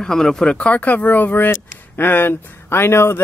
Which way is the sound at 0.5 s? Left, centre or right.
Left.